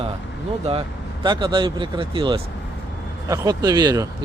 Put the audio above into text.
Ну да, так она и прекратилась. Охотно верю.